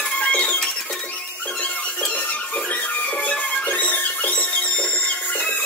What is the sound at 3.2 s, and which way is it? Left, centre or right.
Music, left.